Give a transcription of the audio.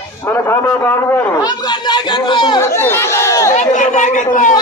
మన బాబా బాబు గారు.